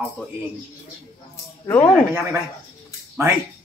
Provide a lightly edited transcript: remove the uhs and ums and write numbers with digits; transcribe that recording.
เอาตัวเอง ลุง ไม่ใช่ ไม่ไป ไม่